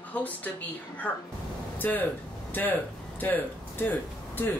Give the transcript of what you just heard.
Supposed to be her. Dude, dude, dude, dude, dude.